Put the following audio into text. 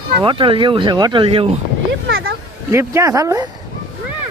Hotel જેવું છે, hotel જેવું. લિફ્ટમાં જાવ. લિફ્ટ ક્યાં ચાલુ હે?